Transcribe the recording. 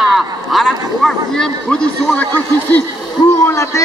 À la troisième position, la course ici pour la